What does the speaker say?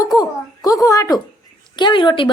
કુકુ કુકુ હાટું કેવી રોટી?